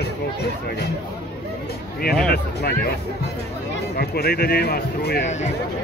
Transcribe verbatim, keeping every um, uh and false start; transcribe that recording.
Koliko svega. Nije ni deset manje, osam. Tako da i dalje ima struje.